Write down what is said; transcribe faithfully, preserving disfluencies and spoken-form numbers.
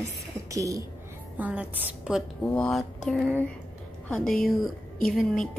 Okay, now let's put water. How do you even make